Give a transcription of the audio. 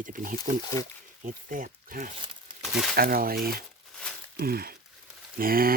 จะเป็นเห็ดก้นโคกเห็ดแซ่บค่ะ เห็ดอร่อย นะ